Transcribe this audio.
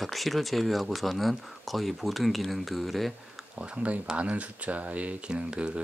자, 퀴를 제외하고서는 거의 모든 기능들에 상당히 많은 숫자의 기능들을.